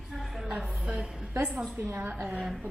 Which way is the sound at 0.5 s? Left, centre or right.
Right.